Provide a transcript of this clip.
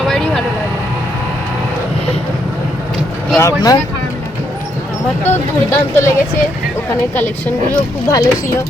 সবারই ভালো লাগে। আপনার? আমার তো দুর্দান্ত লেগেছে, ওখানে কালেকশনগুলো খুব ভালো ছিল।